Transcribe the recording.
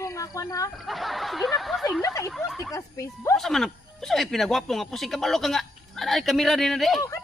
Nga kwan ha. Sige na posing na kay i-post ka sa Facebook. Usa man ang usa may pinagwapo nga pusing kabalo ka nga. Ay kamera din na di. Oh,